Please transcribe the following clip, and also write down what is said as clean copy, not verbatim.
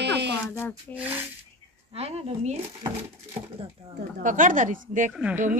आए ना डोमी, पकड़ धरिस, देख, डोमी।